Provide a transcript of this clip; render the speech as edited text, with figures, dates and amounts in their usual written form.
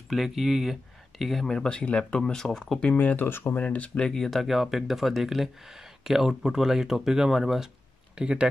Display की हुई है, ठीक है। मेरे पास ये लैपटॉप में सॉफ्ट कॉपी में है तो उसको मैंने डिस्प्ले किया ताकि आप एक दफ़ा देख लें कि आउटपुट वाला ये टॉपिक है हमारे पास, ठीक है।